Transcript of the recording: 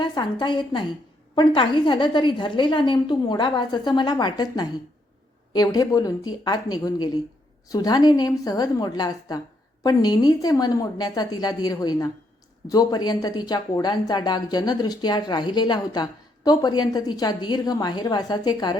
सांगता येत नाही, पण काही झालं तरी धरलेला नेम तू मोडावास असं मला वाटत नाही. एवढे बोलून ती आत निघून गेली. सुधाने नेम सहज मोडला असता, पण निनीचे मन मोडण्याचा तिला धीर होईना. जोपर्यंत तिच्या कोडांचा डाग जनदृष्टीआड राहिलेला होता, तोपर्यंत तिच्या दीर्घ माहेरवासाचे कारण.